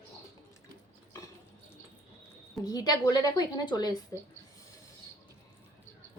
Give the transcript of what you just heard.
ঘিটা গলে দেখো এখানে চলে এসছে।